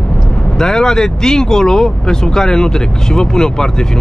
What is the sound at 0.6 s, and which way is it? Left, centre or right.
Speech, centre.